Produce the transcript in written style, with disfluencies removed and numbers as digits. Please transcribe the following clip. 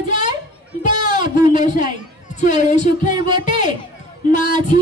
বাবু মশাই চড়ে সুখের বটে মাঝি।